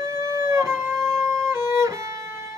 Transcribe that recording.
(no speech)